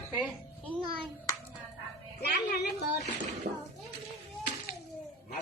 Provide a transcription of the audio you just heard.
ร้านทันได้เปิด.